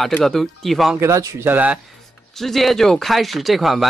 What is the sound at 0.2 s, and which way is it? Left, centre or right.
Speech, centre.